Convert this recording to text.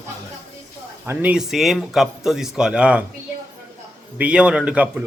అన్నీ సేమ్ కప్తో తీసుకోవాలి. బియ్యం 2 కప్పులు.